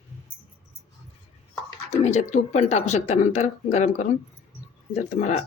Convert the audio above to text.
तुम्ही याच्यात तूप पण टाकू शकता नंतर गरम करून, जर तुम्हाला.